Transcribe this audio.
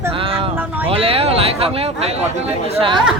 อ้าว พอแล้ว หลายครั้งแล้ว ใครอะไรอิจฉา